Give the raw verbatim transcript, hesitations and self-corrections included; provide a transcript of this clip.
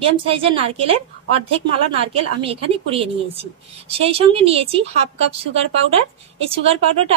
Medium সাইজের নারকেলের অর্ধেক মালা নারকেল আমি এখানে কুড়িয়ে নিয়েছি। সেই সঙ্গে নিয়েছি half cup sugar powder. এই সুগার পাউডারটা।